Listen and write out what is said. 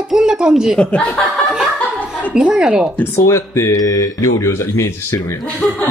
こんな感じ。なんやろ。そうやって料理をじゃあイメージしてるんや。